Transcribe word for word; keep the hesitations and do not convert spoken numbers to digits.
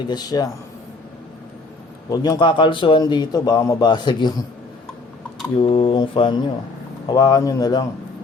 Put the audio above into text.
Tigas siya. Huwag niyong kakalsuhan dito, baka mabasag yung yung fan nyo. Hawakan nyo na lang.